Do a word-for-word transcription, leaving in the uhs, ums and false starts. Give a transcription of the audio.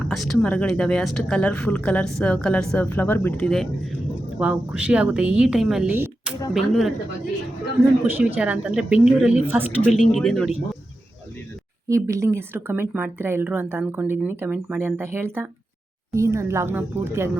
ಅಷ್ಟು ಮರಗಳಿದ್ದಾವೆ, ಅಷ್ಟು colourful colours colours flower ಬಿಡ್ತಿದೆ. Wow, ಖುಷಿ ಆಗುತ್ತೆ ಈ ಟೈಮಲ್ಲಿ ಬೆಂಗಳೂರಲ್ಲಿ. ಇನ್ನೊಂದು ಖುಷಿ ವಿಚಾರ ಅಂತಂದರೆ, ಬೆಂಗಳೂರಲ್ಲಿ ಫಸ್ಟ್ ಬಿಲ್ಡಿಂಗ್ ಇದೆ ನೋಡಿ. ಈ ಬಿಲ್ಡಿಂಗ್ ಹೆಸರು ಕಮೆಂಟ್ ಮಾಡ್ತೀರಾ ಎಲ್ಲರೂ ಅಂತ ಅಂದ್ಕೊಂಡಿದ್ದೀನಿ. ಕಮೆಂಟ್ ಮಾಡಿ ಅಂತ ಹೇಳ್ತಾ ಈ ನನ್ನ ವ್ಲಾಗ್ನ ಪೂರ್ತಿಯಾಗಿ.